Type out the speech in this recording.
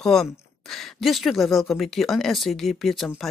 Khawm. District Level Committee on SEDP Champhai.